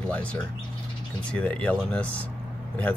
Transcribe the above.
Fertilizer. You can see that yellowness. It had